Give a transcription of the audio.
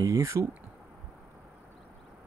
云舒。